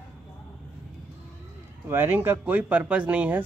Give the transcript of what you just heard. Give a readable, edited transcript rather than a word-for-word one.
Wiring का कोई purpose नहीं है।